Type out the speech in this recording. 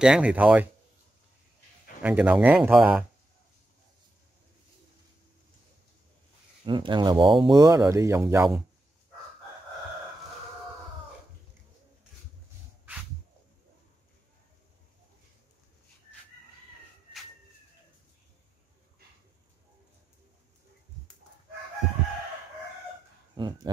Chán thì thôi, ăn chừng nào ngán thì thôi à. Ăn là bỏ mứa rồi đi vòng vòng.